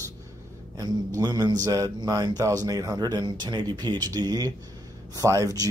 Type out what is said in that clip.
And lumens at 9,800 and 1080p HD, 5G.